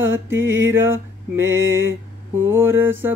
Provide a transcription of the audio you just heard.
तीर में होर।